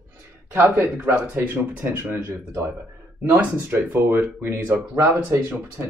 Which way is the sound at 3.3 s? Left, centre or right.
Right.